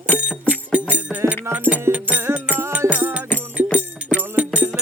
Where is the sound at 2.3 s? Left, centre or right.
Right.